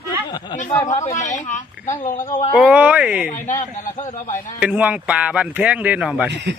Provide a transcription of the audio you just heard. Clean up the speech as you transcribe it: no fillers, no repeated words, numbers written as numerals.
ไหว้พระเป็นไหมนั่งลงแล้วก็ไหว้ โอ้ย ไหว้น้ำนั่นแหละเขาเรียกว่าไหว้น้ำ เป็นห่วงป่าบ้านแพงเด้น้องบัด